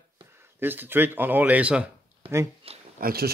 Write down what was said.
This is the trick on all laser. Okay? And to